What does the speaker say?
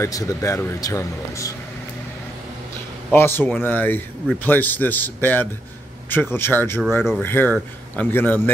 To the battery terminals. Also, when I replace this bad trickle charger right over here, I'm gonna